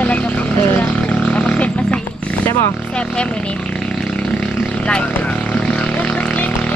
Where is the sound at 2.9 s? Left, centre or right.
Left.